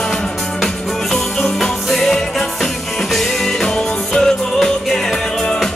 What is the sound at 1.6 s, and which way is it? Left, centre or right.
Music, centre.